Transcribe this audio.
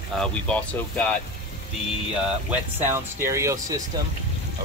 We've also got the wet sound stereo system, a